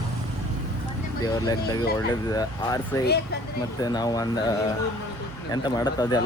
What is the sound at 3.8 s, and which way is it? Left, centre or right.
Speech, centre.